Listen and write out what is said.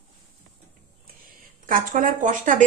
কাঁচকলার কষটা।